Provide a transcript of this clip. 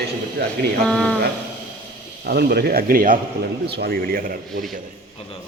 பெற்று அக்னி யாகம் பண்றார். அதன் பிறகு அக்னி யாகத்திலிருந்து சுவாமி வெளியாகிறார். போதிக்காத.